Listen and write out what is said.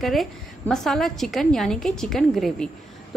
करें मसाला चिकन यानी कि चिकन ग्रेवी। तो।